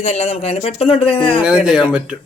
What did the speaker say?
ഇതെല്ലാം നമുക്ക് അങ്ങനെ പെട്ടെന്ന് തൊട്ട് ഇങ്ങനെ ചെയ്യാൻ പറ്റും.